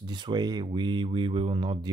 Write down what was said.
This way we will not deal.